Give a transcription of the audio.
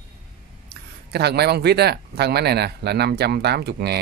Cái thân máy bán vít á, thân máy này nè là 580.000.